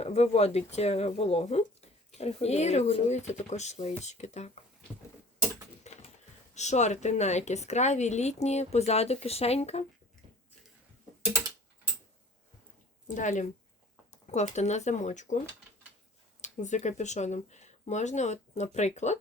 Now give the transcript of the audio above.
Виводить вологу і регулюється також шлейчики. Так. Шорти Nike яскраві, літні, позаду кишенька. Далі кофта на замочку з капюшоном. Можна, от, наприклад,